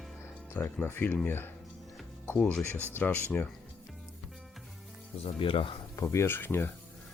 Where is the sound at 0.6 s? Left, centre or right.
Left.